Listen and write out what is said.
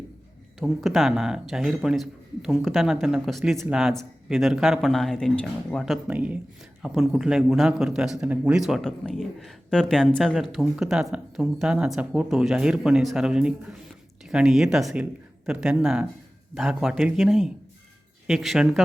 थुंकताना, जाहीरपणे थुंकताना त्यांना कसलीच लाज, बेदरकारपणा आहे त्यांच्यामध्ये वाटत नाही आहे. आपण कुठलाही गुन्हा करतो आहे असं त्यांना मुळीच वाटत नाही आहे. तर त्यांचा जर थुंकतानाचा फोटो जाहीरपणे सार्वजनिक ठिकाणी येत असेल तर त्यांना धाक वाटेल की नाही? एक क्षण का.